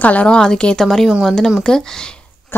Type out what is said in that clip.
கலரோ அதுக்கேற்ற மாதிரி இவங்க வந்து நமக்கு.